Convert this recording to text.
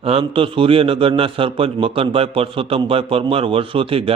આમ તો સૂર્યનગરના સરપંચ મકનભાઈ પરસોત્તમભાઈ પરમાર વર્ષોથી